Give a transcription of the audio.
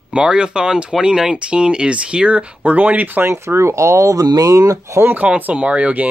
Mariothon 2019 is here. We're going to be playing through all the main home console Mario games.